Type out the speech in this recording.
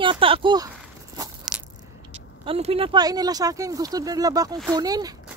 Yata ako. Ano pinapain nila sa akin? Gusto nila ba akong kunin?